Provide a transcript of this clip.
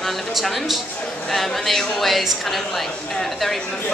I love a challenge, and they always kind of like very